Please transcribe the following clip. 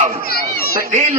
তো এই।